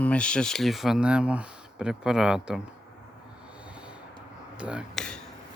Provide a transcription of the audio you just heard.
Ми ще шліфанемо препаратом. Так.